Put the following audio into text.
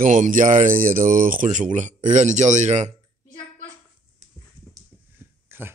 跟我们家人也都混熟了。儿子，你叫他一声。米线过来。看。